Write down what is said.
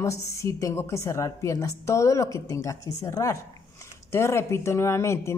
Si tengo que cerrar piernas, todo lo que tenga que cerrar. Entonces repito nuevamente.